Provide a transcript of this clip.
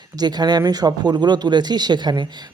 যেখানে আমি সব ফুলগুলো তুলেছি সেখানে।